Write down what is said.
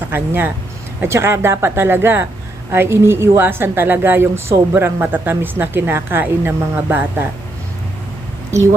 Kanya. At saka dapat talaga ay iniiwasan talaga yung sobrang matatamis na kinakain ng mga bata.